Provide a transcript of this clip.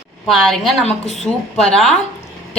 பாருங்கள், நமக்கு சூப்பராக.